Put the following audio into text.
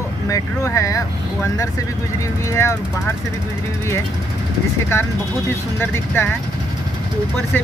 Metro है वो अंदर से भी गुजरी हुई है और बाहर से भी गुजरी हुई है, जिसके कारण बहुत ही सुंदर दिखता है। ऊपर से।